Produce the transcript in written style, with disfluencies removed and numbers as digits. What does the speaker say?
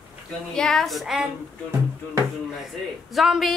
Yes, and zombie.